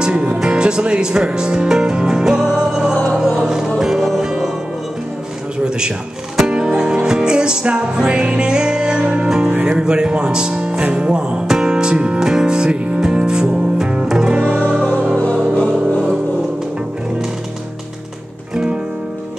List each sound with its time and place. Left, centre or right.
0.0 s music: centre
6.5 s music: centre
9.7 s music: centre
15.5 s music: left
18.5 s music: centre